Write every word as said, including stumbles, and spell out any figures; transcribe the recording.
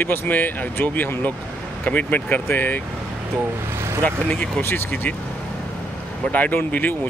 बस में जो भी हम लोग कमिटमेंट करते हैं तो पूरा करने की कोशिश कीजिए, but I don't believe.